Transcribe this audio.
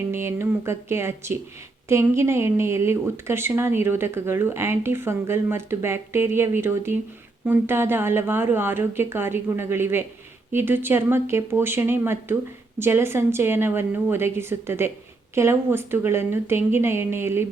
ಎಣ್ಣೆಯನ್ನು ಮುಖಕ್ಕೆ ಹಚ್ಚಿ. ತೆಂಗಿನ ಎಣ್ಣೆಯಲ್ಲಿ ಉತ್ಕರ್ಷಣ ನಿರೋಧಕಗಳು, ಆ್ಯಂಟಿಫಂಗಲ್ ಮತ್ತು ಬ್ಯಾಕ್ಟೀರಿಯಾ ವಿರೋಧಿ ಮುಂತಾದ ಹಲವಾರು ಆರೋಗ್ಯಕಾರಿ ಗುಣಗಳಿವೆ. ಇದು ಚರ್ಮಕ್ಕೆ ಪೋಷಣೆ ಮತ್ತು ಜಲಸಂಚಯನವನ್ನು ಒದಗಿಸುತ್ತದೆ. ಕೆಲವು ವಸ್ತುಗಳನ್ನು ತೆಂಗಿನ ಎಣ್ಣೆಯಲ್ಲಿ.